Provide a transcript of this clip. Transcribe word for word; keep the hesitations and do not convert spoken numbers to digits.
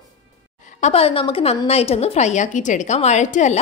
അപ്പോൾ അത് നമുക്ക് നന്നായിട്ടൊന്ന് ഫ്രൈ ആക്കിയിട്ടെടുക്കാം. വഴറ്റുകയല്ല.